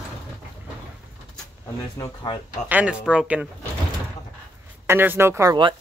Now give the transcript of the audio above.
And there's no car. Uh-oh. And it's broken. Okay. And there's no car what?